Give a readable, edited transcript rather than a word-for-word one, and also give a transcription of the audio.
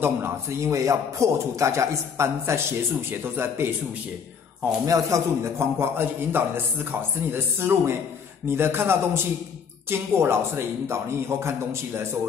动脑，是因为要破除大家一般在学数学都是在背数学，哦，我们要跳出你的框框，而且引导你的思考，使你的思路呢，你的看到东西经过老师的引导，你以后看东西的时候。